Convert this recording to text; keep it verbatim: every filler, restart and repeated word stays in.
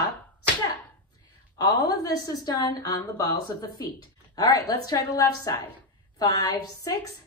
Step. All of this is done on the balls of the feet. All right, let's try the left side. Five, six,